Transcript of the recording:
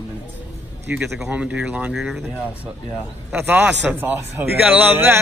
Minutes. Do you get to go home and do your laundry and everything? Yeah. So, yeah. That's awesome. That's awesome. You got to love that.